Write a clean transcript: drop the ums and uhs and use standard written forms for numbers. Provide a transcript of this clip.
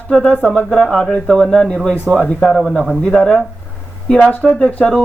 ರಾಷ್ಟ್ರದ ಸಮಗ್ರ ಆಡಳಿತವನ್ನು ನಿರ್ವಹಿಸುವ ಅಧಿಕಾರವನ್ನು ಹೊಂದಿದ್ದಾರೆ. ಈ ರಾಷ್ಟ್ರಾಧ್ಯಕ್ಷರು.